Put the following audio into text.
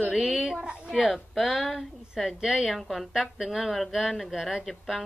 Siapa saja yang kontak dengan warga negara Jepang.